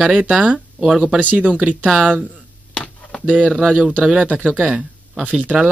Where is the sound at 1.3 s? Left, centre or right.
Right.